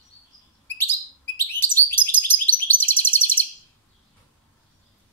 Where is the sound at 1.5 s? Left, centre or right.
Centre.